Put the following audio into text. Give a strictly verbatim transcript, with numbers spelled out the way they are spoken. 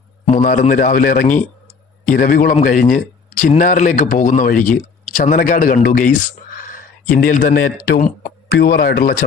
മൂന്നാറിൽ നിന്ന് രാവിലെ ഇറങ്ങി ഇരവികുളം കഴിഞ്ഞ് ചിന്നാറിലേക്ക് പോകുന്ന വഴിക്ക് ചന്ദനക്കാട് കണ്ടു ഗെയ്സ്. ഇന്ത്യയിൽ തന്നെ ഏറ്റവും പ്യുവറായിട്ടുള്ള.